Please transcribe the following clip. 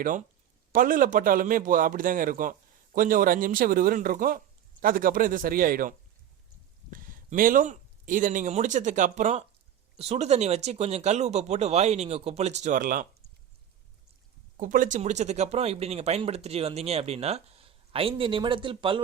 பல்லில் பட்டாலுமே அப்படிதாங்க இருக்கும். கொஞ்சம் ஒரு 5 நிமிஷம் விறுவிறுன்னு இருக்கும். அதுக்கப்புறம் இது சரியாயிடும். மேலும் இதை நீங்கள் முடித்ததுக்கு அப்புறம் சுடு தண்ணி வச்சு கொஞ்சம் கல் உப்பை போட்டு வாயை நீங்கள் கொப்பளிச்சுட்டு வரலாம். கொப்பளிச்சு முடித்ததுக்கப்புறம் இப்படி நீங்கள் பயன்படுத்திட்டு வந்தீங்க அப்படின்னா 5 நிமிடத்தில் பல்